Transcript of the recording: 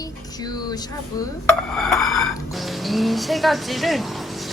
규, 샤브 이 세 가지를.